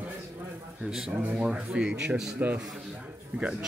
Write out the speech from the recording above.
Here's some more VHS stuff. We got